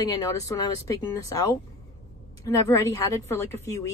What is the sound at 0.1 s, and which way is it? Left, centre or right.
A woman's voice, centre.